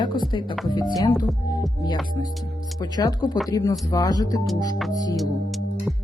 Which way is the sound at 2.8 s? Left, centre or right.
Centre.